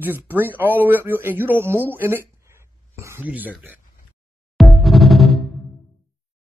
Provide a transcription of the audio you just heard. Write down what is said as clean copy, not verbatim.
Just bring all the way up and you don't move, and it, you deserve that.